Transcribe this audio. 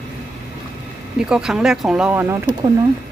นี่ก็ครั้งแรกของเราอะเนาะทุกคนเนาะ